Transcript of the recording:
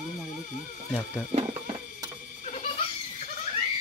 Yog kawg.